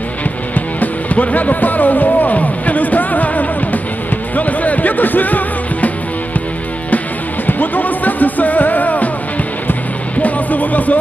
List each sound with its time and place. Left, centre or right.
0.6 s music: left
7.4 s music: left
10.2 s music: left